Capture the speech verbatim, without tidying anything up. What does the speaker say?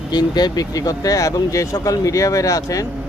কিনতে, বিক্রি করতে। এবং যে সকল মিডিয়া বাইরে আছেন।